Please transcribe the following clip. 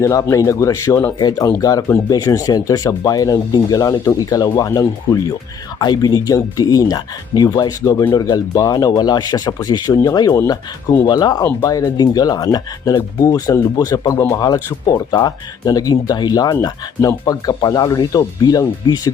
Ginanap na inaugurasyon ng Ed Angara Convention Center sa bayan ng Dingalan itong 2 ng Hulyo ay binigyang diin ni Vice Governor Galban na wala siya sa posisyon niya ngayon kung wala ang bayan ng Dingalan na nagbuhos ng lubos sa pagmamahal at suporta na naging dahilan ng pagkapanalo nito bilang Vice.